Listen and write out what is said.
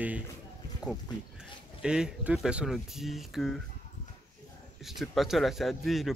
Compris. Et d'autres personnes ont dit que ce pasteur-là, c'est-à-dire le